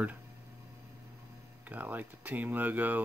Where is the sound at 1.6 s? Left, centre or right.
Right.